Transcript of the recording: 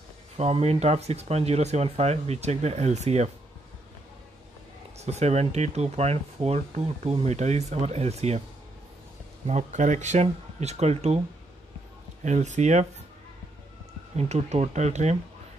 From mean draft 6.075 we check the LCF. So 72.422 meter is our LCF. Now correction is equal to LCF into total trim.